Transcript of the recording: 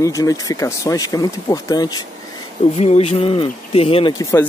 De notificações, que é muito importante. Eu vim hoje num terreno aqui fazer.